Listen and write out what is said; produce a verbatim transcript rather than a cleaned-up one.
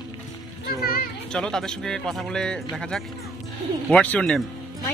তো চলো তাদের সঙ্গে কথা বলে দেখা যাক। What's your name?